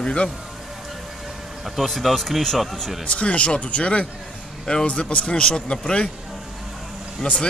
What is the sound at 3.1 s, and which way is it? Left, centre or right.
Speech, left.